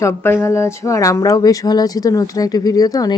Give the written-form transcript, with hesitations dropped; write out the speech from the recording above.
সবাই ভালো আছো আর আমরাও বেশ ভালো আছি। তো নতুন একটা ভিডিওতে অনেক।